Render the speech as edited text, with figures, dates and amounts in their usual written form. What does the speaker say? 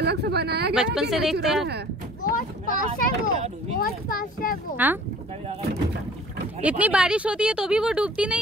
अलग से बनाया गया है कि बचपन से देखते हैं। बहुत पास है वो, बहुत पास है वो। हाँ, इतनी बारिश होती है तो भी वो डूबती नहीं।